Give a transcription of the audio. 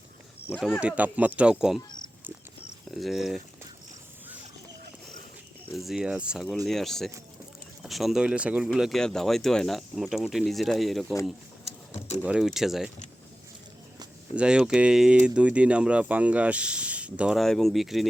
মোটামুটি তাপমাত্রাও কম। যে জিয়া ছাগল নিয়ে আসছে, সন্ধ্যা হইলে ছাগলগুলোকে আর ধাওয়াইতে হয় না, মোটামুটি নিজেরাই এরকম ঘরে উঠে যায়। যাই হোক, এই 2 দিন আমরা পাঙ্গাস ধরা এবং বিক্রি।